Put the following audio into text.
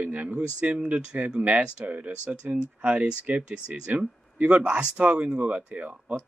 있냐면 who seemed to have mastered a certain hearty skepticism. 이걸 마스터하고 있는 것 같아요.